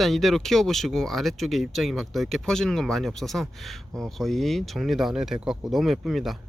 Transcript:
일단 이대로 키워보시고 아래쪽에 잎장이 막 넓게 퍼지는 건 많이 없어서 거의 정리도 안 해도 될 것 같고 너무 예쁩니다.